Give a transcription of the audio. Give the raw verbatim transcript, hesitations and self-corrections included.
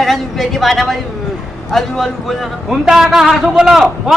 રૂપિયાથી પાછા વળી અલુ અલુ બોલો છો. ઘૂમતા કાકા, હાસુ બોલો.